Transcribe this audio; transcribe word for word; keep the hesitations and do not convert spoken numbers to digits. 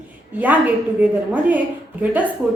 या गेट टुगेदरमध्ये घटस्फोट.